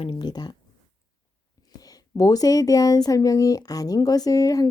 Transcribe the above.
입니다. 모세에 대한 설명이 아닌 것을 한